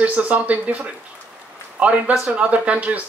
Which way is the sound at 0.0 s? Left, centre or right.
Right.